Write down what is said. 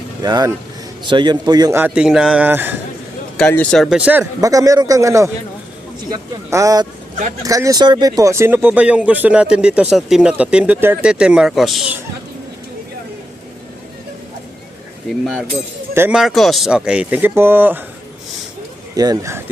Yan. So yun po yung ating na kalye survey. Sir, baka meron kang ano. At kalye survey po, sino po ba yung gusto natin dito sa team na to? Team Duterte, Team Marcos? Team Marcos. Team Marcos. Okay, thank you po. Yan.